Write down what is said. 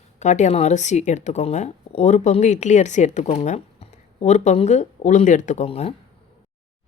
காட்டியானம் அரிசி எடுத்துக்கோங்க. ஒரு பங்கு இட்லி அரிசி எடுத்துக்கோங்க. ஒரு பங்கு உளுந்து எடுத்துக்கோங்க.